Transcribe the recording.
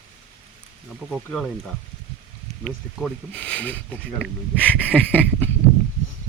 അപ്പോൾ കൊക്കി കളയണ്ടാ, നമ്മൾ സ്റ്റിക്ക് ഓടിക്കും, കൊക്കി കളയും.